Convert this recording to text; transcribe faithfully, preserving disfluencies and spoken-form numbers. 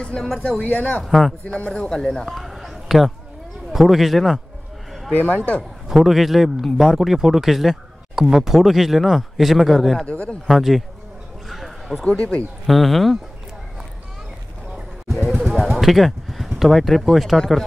इस नंबर से हुई है ना, हाँ। उसी नंबर से वो कर लेना। क्या फोटो खींच लेना, पेमेंट। फोटो खींच ले, बारकोड की फ़ोटो खींच ले, फोटो खींच लेना, इसी में कर देना। दोगे तुम? हाँ जी। स्कूटी पे ही। हम्म हम्म ठीक है, तो भाई ट्रिप को स्टार्ट करते।